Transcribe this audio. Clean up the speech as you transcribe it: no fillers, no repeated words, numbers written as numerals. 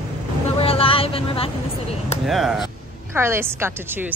But we're alive and we're back in the city. Yeah. Carly's got to choose.